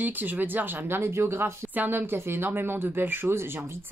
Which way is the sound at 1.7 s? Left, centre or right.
Right.